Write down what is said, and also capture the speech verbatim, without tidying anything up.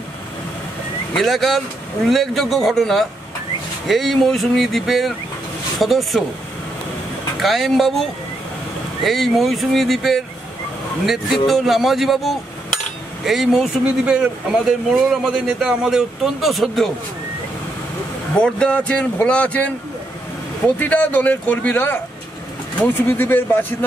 এলাকার উল্লেখযোগ্য ঘটনা, এই মৌসুনী দ্বীপের সদস্য কায়েমবাবু, এই মৌসুনী দ্বীপের নেতৃত্ব নামাজিবাবু, এই মৌসুমী দ্বীপের আমাদের মোড়ল, আমাদের নেতা, আমাদের অত্যন্ত শ্রদ্ধেয় বর্দা আছেন, ভোলা আছেন, প্রতিটা দলের কর্মীরা মৌসুমী দ্বীপের বাসিন্দা।